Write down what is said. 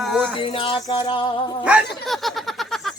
మూతి నాకరా.